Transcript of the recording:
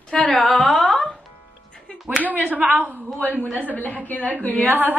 ترى واليوم يا جماعة هو المناسبة اللي حكينا لكم إياها.